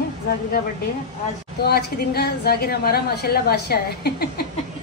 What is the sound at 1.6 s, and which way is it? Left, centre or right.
A woman's voice, left.